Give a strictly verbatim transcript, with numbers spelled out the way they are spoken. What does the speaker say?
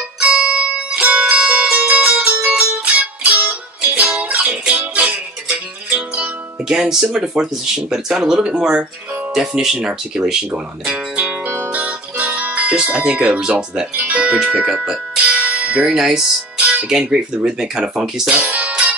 Again, similar to fourth position, but it's got a little bit more definition and articulation going on there. Just, I think, a result of that bridge pickup, but very nice. Again, great for the rhythmic kind of funky stuff.